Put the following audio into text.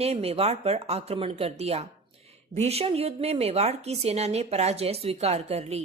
ने मेवाड़ पर आक्रमण कर दिया। भीषण युद्ध में मेवाड़ की सेना ने पराजय स्वीकार कर ली।